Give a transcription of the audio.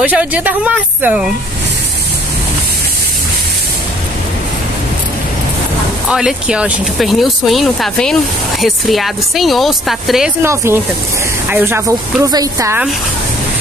Hoje é o dia da arrumação. Olha aqui, ó, gente, o pernil suíno, tá vendo? Resfriado sem osso, tá R$13,90. Aí eu já vou aproveitar.